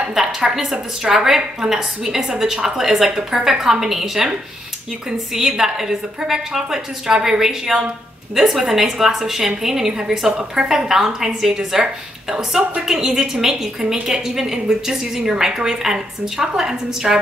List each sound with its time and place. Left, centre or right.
0.1 s a woman's voice: centre
10.3 s a woman's voice: right
10.7 s a woman's voice: centre